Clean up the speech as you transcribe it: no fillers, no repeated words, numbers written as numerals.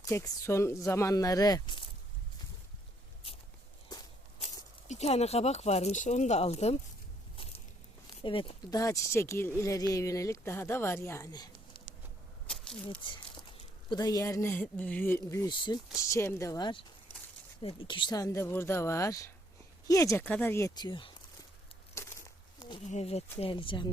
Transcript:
Çiçek son zamanları. Bir tane kabak varmış, onu da aldım. Evet, daha çiçek ileriye yönelik daha da var yani. Evet. Bu da yerine büyüsün. Çiçeğim de var. Evet, 2-3 tane de burada var. Yiyecek kadar yetiyor. Evet değerli canlar.